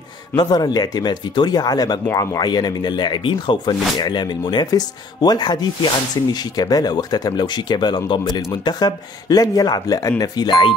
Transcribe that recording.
نظرا لاعتماد فيتوريا على مجموعة معينة من اللاعبين خوفا من إعلام المنافس والحديث عن سن شيكابالا. واختتم: لو شيكابالا انضم للمنتخب لن يلعب لأن في لعيبة.